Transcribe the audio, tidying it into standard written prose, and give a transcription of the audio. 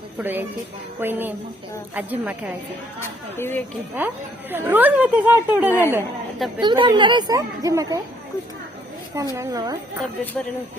पुढे यायची वहिनी, आज झिम्मा खेळायची. हा? रोज होते, आठवडा झालं. तुम्ही थांबणार आहे सर झिम्मा काय थांबणार ना? तब्येत बरी नव्हती.